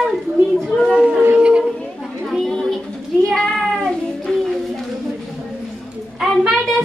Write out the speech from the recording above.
Me through reality. And my